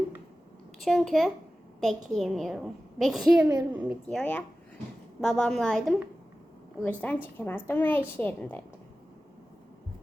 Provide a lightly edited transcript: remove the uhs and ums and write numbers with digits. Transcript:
Çünkü bekleyemiyorum. Bekleyemiyorum videoya. Babamlaydım. O yüzden çekemezdim ve iş yerindeydim.